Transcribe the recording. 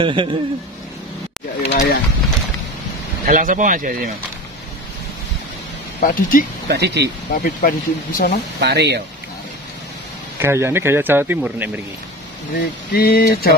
Ya wayang. Dalang sapa Mas ya, Mas? Pak Didik, Pak Didik. Pak Didik Wibisono. Pare ya. Gayane gaya Jawa Timur nek mriki. Mriki Jawa.